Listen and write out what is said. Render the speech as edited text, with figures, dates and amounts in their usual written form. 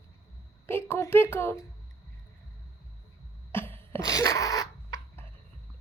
Piku, Piku.